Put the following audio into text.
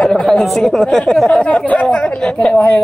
Encima. Que le vas a llegar.